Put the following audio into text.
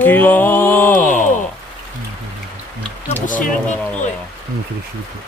きらなんかシルクっぽい。うん、それシルク。